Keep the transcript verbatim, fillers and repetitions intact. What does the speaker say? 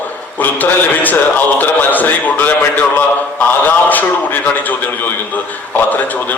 ഒരു ഉത്തരം ലഭിച്ച് ആ ഉത്തരം മനസ്സിലേക്ക് കൊണ്ടുവരാൻ വേണ്ടിയുള്ള ആകാംക്ഷയോട് കൂടിയിട്ടാണ് ഈ ചോദ്യങ്ങൾ ചോദിക്കുന്നത്. അപ്പൊ അത്തരം ചോദ്യങ്ങൾ.